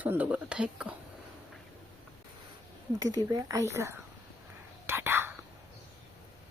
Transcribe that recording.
সুন্দর করে থাইকো। দিদি ভাই আইগা, টাটা।